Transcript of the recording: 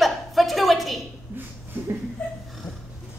Fatuity.